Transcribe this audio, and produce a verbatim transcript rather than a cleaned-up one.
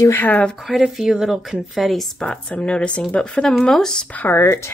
Do have quite a few little confetti spots I'm noticing, but for the most part,